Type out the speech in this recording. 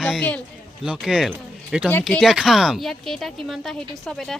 Local. Local. এইটো আমি কেতিয়া খাম? ইয়াত কেইটা কিমানটা, সেইটো চব এটা।